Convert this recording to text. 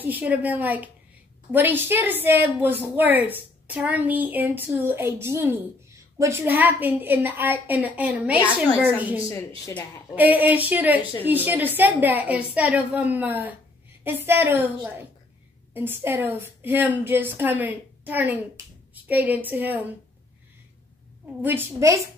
He should have been like, what he should have said was words, turn me into a genie, which happened in the animation version. He should have said that instead of him just turning straight into him, which basically.